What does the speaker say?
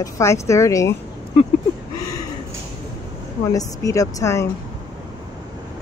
At 5:30. Want to speed up time.